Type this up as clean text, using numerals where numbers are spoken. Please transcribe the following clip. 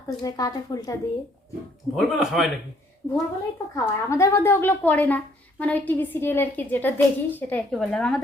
যে কাটে ফুলটা দিয়ে। ভোরবেলা খাওয়াই নাকি? ভোরবেলাই তো খাওয়ায়, আমাদের মধ্যে ওগুলো পড়ে না, মানে ওই টিভি সিরিয়ালের কি যেটা দেখি সেটাই আর কি বললাম। আমাদের।